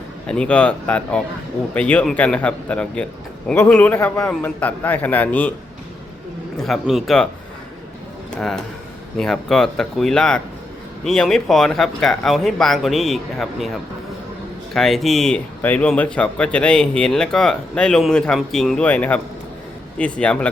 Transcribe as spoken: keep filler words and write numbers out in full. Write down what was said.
อันนี้ก็ตัดออกอูไปเยอะเหมือนกันนะครับ ตัดออกเยอะ ผมก็เพิ่งรู้นะครับว่ามันตัดได้ขนาดนี้ นะครับ นี่ก็ อ่านี่ครับก็ตะกุยลาก นี่ยังไม่พอนะครับกะเอาให้บางกว่านี้อีกนะครับนี่ครับ ใครที่ไปร่วมเวิร์กช็อปก็จะได้เห็นแล้วก็ได้ลงมือทำจริงด้วยนะครับ ที่สยามพาราก